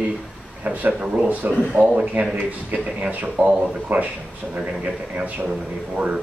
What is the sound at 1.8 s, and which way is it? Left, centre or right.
Speech, right.